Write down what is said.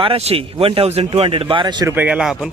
1200, 1200, 1200 रुपये गेला आपण.